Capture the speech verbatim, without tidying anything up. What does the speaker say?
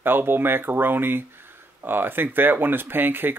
elbow macaroni. Uh, I think that one is pancake.